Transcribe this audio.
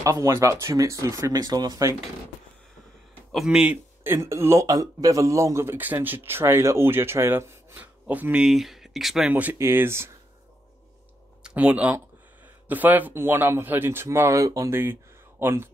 Other one's about 2 minutes to 3 minutes long, I think, of me in a bit of a longer extended trailer, audio trailer, of me explaining what it is and whatnot. The third one I'm uploading tomorrow on